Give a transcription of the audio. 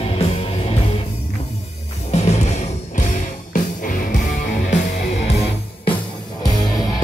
(no speech)